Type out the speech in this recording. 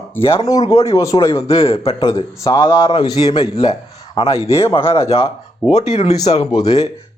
200 கோடி வசூலை வந்து பெற்றது. சாதாரண விஷயமே இல்லை. ஆனால் இதே மகாராஜா ஓடி ரிலீஸ் ஆகும்போது